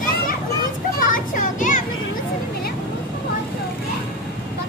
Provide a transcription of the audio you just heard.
उरूज को बहुत शौक है, आप लोग उरूज से भी मिले, उरूज को बहुत शौक है।